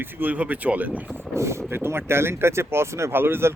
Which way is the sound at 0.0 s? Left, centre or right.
Right.